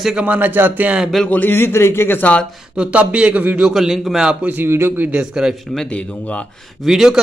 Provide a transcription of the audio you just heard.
कमाना चाहते हैं बिल्कुल इजी तरीके के साथ, तो तब भी एक वीडियो का लिंक मैं आपको इसी वीडियो की डिस्क्रिप्शन में दे दूंगा। वीडियो का।